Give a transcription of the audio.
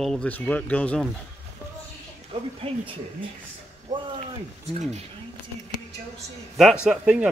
All of this work goes on. Got to be painted. Why? It's got to be painted. Give it Joseph. That's that thing I